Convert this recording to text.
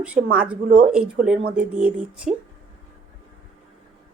সে মাছগুলো এই ঝোলের মধ্যে দিয়ে দিচ্ছি।